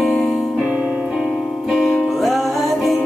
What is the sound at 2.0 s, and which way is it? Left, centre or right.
Music, centre.